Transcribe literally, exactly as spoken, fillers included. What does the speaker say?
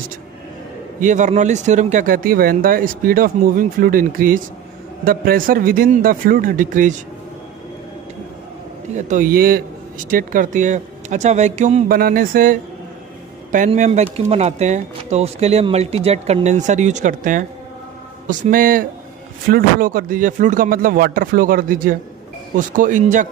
ये Bernoulli's theorem क्या कहती है? When the speed of moving fluid increase, the pressure within the fluid decrease. ठीक है, तो ये स्टेट करती है। अच्छा, वैक्यूम बनाने से, पैन में हम वैक्यूम बनाते हैं तो उसके लिए multi jet condenser use करते हैं। उसमें फ्लूइड फ्लो कर दीजिए, फ्लूइड का मतलब वाटर फ्लो कर दीजिए, उसको इंजेक्ट।